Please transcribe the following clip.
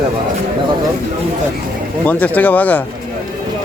50 টাকা ভাগা।